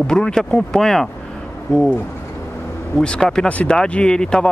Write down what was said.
O Bruno que acompanha o escape na cidade, ele tava